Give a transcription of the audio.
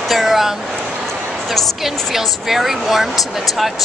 Their skin feels very warm to the touch.